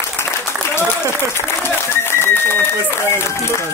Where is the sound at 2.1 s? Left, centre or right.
Left.